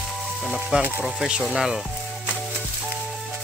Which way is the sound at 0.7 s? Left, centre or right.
Right.